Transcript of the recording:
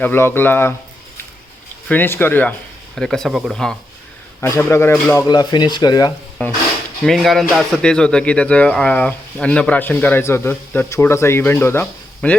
या ब्लॉगला फिनिश करूया. अरे, कसा पकडू? हां, अशा प्रकारे ब्लॉगला फिनिश करूया. मेन कारण तर आजचं तेच होतं की त्याचं अन्नप्राशन करायचं होतं, तर छोटासा इव्हेंट होता म्हणजे.